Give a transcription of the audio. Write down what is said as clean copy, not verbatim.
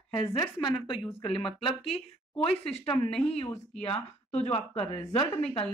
Hazards manner का use कर लिया, मतलब कि कोई सिस्टम नहीं यूज किया, तो जो आपका रिजल्ट निकलने।